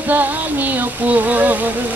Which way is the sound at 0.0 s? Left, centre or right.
Right.